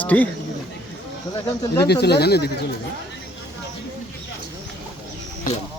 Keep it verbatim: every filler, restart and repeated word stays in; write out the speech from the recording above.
এদিকে চলে যান, এদিকে চলে যান।